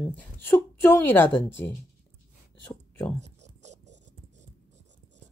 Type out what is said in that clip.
숙종이라든지 숙종.